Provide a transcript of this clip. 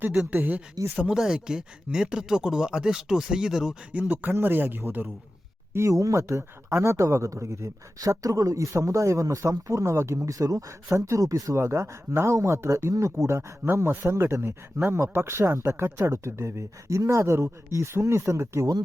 ತಿದ್ದಂತೆಯೇ ಈ ಸಮುದಾಯಕ್ಕೆ ನೇತೃತ್ವ ಕೊಡುವ ಅದೆಷ್ಟೋ ಸಯ್ಯಿದರು ಇಂದು ಕಣ್ಮರೆಯಾಗಿ ಹೋದರು. ಈ ಉಮ್ಮತ್ ಅನಾಥವಾಗತೊಡಗಿದೆ. ಶತ್ರುಗಳು ಈ ಸಮುದಾಯವನ್ನು ಸಂಪೂರ್ಣವಾಗಿ ಮುಗಿಸಲು ಸಂಚು ರೂಪಿಸುವಾಗ ನಾವು ಮಾತ್ರ ಇನ್ನೂ ಕೂಡ ನಮ್ಮ ಸಂಘಟನೆ, ನಮ್ಮ ಪಕ್ಷ ಅಂತ ಕಚ್ಚಾಡುತ್ತಿದ್ದೇವೆ. ಇನ್ನಾದರೂ ಈ ಸುನ್ನಿ ಸಂಘಕ್ಕೆ ಒಂದು.